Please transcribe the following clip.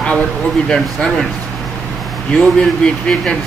Our obedient servants. You will be treated.